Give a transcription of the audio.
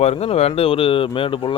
பாருங்க, ரெண்டு ஒரு மேடு போல்.